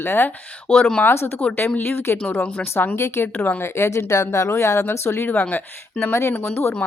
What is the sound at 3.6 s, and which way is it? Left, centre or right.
Speech, left.